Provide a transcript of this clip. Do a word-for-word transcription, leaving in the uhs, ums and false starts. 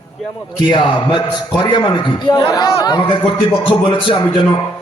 কিয়ামত। করিয়া মানে কি? আমাকে কর্তৃপক্ষ বলেছে আমি যেন।